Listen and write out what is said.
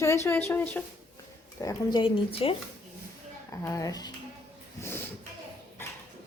এসো এসো এসো। তো এখন যাই নিচে। আর।